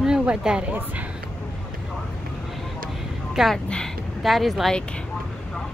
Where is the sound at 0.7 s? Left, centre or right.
Right.